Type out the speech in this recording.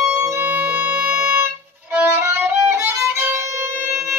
(no speech)